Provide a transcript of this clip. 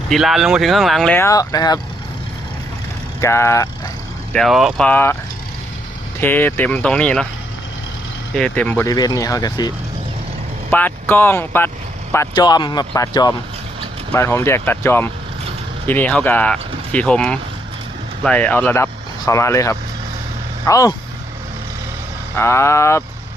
ตีลานลงมาถึงข้างหลังแล้วนะครับ กะ เดี๋ยวพอ เทเต็มตรงนี้เนาะ เทเต็มบริเวณนี้เขากะสิ ปาดกล้องปาดจอมมาปาดจอม บ้านผมเรียกตัดจอม ทีนี้เขากะสีถม ไล่เอาระดับเข้ามาเลยครับ เอา ครับ